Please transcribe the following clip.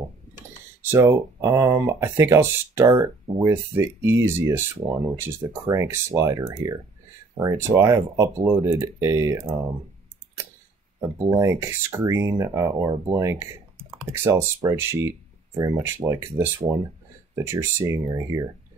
So I think I'll start with the easiest one, which is the crank slider here. All right, so I have uploaded a blank screen or a blank Excel spreadsheet, very much like this one that you're seeing right here.